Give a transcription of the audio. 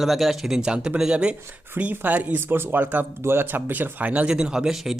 বাগেরা সেদিন জানতে পেরে যাবে। Free fire esports world cup 2026-এর final যেদিন হবে সেই।